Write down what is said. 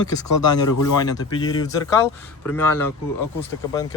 Складання, регулювання та підігрів дзеркал, преміальна акустика Bang.